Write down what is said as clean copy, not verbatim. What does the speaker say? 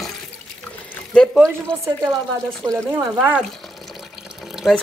Depois de você ter lavado as folhas bem lavado, vai